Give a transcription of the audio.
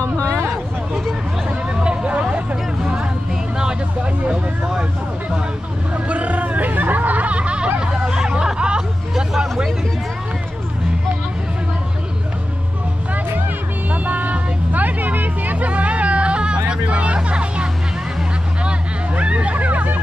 Huh? No, I just got here. Double five, triple five. That's why I'm waiting. Bye, Phoebe. Bye-bye. Bye, Phoebe. See you tomorrow. Bye, everyone.